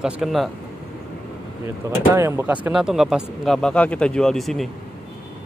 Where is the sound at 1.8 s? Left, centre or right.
Centre.